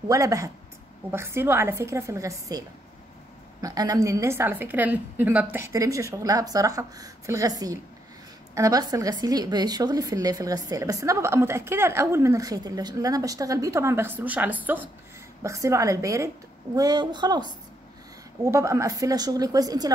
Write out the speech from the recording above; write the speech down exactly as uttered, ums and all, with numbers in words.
ولا بهت. وبغسله على فكرة في الغسالة. أنا من الناس على فكرة اللي ما بتحترمش شغلها بصراحة في الغسيل. أنا بغسل غسيلي بشغلي في في الغسالة، بس أنا ببقى متأكدة الأول من الخيط اللي أنا بشتغل بيه. طبعا بغسلوش على السخن، بغسله على البارد وخلاص، وببقى مقفلة شغلي كويس. انت.